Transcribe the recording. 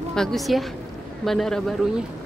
Bagus ya bandara barunya.